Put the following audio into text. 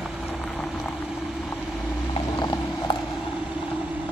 (no speech)